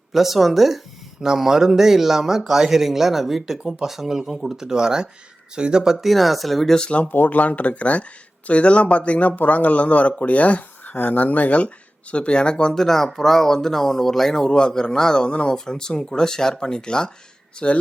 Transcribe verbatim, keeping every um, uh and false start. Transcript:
Plus வந்து நான் மருந்தே இல்லாமல் காய்கறிங்களை நான் வீட்டுக்கும் பசங்களுக்கும் கொடுத்துட்டு வரேன். ஸோ இதை பற்றி நான் சில வீடியோஸ்லாம் போடலான்ட்டு இருக்கிறேன். ஸோ இதெல்லாம் பார்த்திங்கன்னா புறாங்கள்லேருந்து வரக்கூடிய நன்மைகள். ஸோ இப்போ எனக்கு வந்து நான் புறா வந்து நான் ஒன்று ஒரு லைனை உருவாக்குறேன்னா அதை வந்து நம்ம ஃப்ரெண்ட்ஸுங்க கூட ஷேர் பண்ணிக்கலாம். ஸோ.